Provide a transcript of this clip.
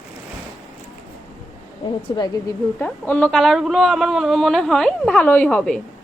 এই হচ্ছে ব্যাগের রিভিউটা। অন্য কালারগুলো আমার মনে হয় ভালোই হবে।